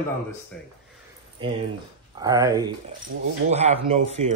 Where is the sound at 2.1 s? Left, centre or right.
Centre.